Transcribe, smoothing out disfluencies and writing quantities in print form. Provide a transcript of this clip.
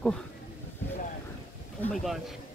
Ko. Oh my gosh.